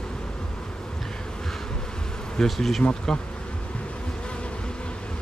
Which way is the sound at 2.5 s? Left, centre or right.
Centre.